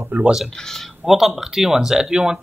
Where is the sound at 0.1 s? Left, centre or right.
Right.